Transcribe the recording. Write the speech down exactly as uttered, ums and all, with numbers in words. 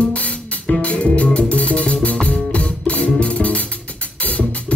(no speech)